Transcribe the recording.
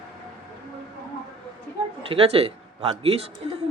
ঠিক আছে, ভাগ্যিস।